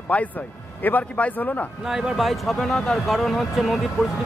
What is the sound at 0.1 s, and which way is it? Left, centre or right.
Speech, left.